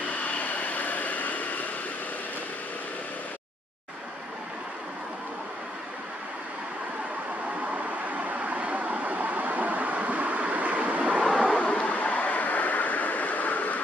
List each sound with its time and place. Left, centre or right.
0.2 s vehicle: left
7.7 s vehicle: right
11.4 s a sound: left
12.0 s vehicle: left